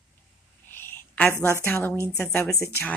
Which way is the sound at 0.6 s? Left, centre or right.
Left.